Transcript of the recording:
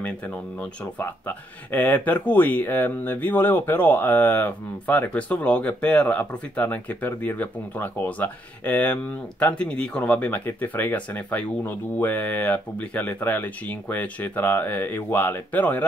Non ce l'ho fatta. Per cui vi volevo però fare questo vlog per approfittarne anche per dirvi appunto una cosa. Tanti mi dicono: vabbè, ma che te frega se ne fai uno, due, pubblichi alle 3, alle 5, eccetera, è uguale. Però in